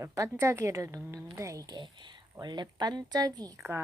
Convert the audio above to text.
반짝이를 놓는데 이게 원래 반짝이가.